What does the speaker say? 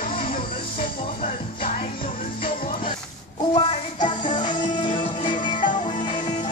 有人说我很宅，有人说我很。